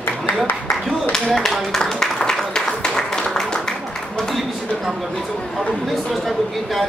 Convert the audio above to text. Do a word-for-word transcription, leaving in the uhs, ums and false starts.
भनेर यो निर्णयको लागि पनि प्रतिलिपिसित काम गर्दैछौँ। अब कुनै स्रष्टाको गीत गाएर।